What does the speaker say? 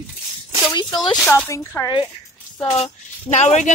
So we fill a shopping cart. So now we're gonna.